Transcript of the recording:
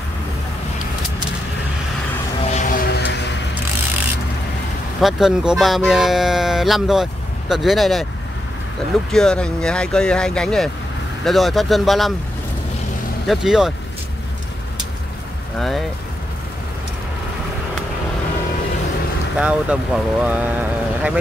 Thoát thân có 35 thôi. Tận dưới này này. Tận lúc chia thành hai cây hai nhánh này. Được rồi, thoát thân 35. Nhất trí rồi. Đấy. Cao tầm khoảng 2,8 m.